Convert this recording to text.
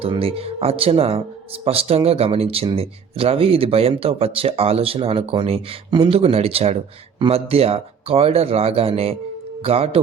అర్చన స్పష్టంగా గమనించింది. రవి ఇది భయంతో వచ్చే ఆలోచన అనుకొని ముందుకు నడిచాడు. మధ్య కారిడార్ రాగానే ఘాటు.